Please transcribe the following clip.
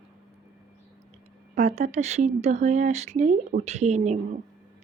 পাতাটা সিদ্ধ হয়ে আসলেই উঠিয়ে নেব।